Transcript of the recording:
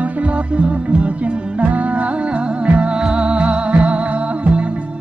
ស្លុតចិន្តា។